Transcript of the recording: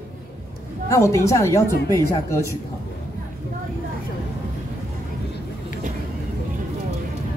那我等一下也要准备一下歌曲哈。